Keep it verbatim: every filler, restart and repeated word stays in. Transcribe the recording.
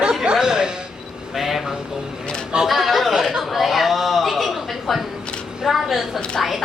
คิดถึงนั่นเลย แม่มังกงเนี่ย อ๋อแค่นั้นเลย หนุ่มอะไรอ่ะ อ๋อ จริงๆหนุ่มเป็นคนร่าเริงสดใส.